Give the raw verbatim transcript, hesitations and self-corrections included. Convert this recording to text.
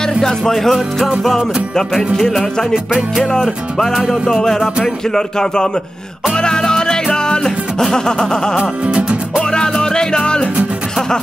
Does my hurt come from? The painkillers, I need painkiller, but I don't know where a painkiller come from. Oral or renal! Oral or renal!